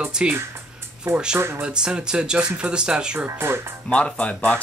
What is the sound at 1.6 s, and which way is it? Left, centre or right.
Speech, centre.